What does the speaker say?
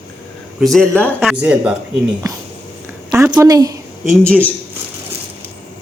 Güzel la. Güzel bak ini. Apa nih? İncir.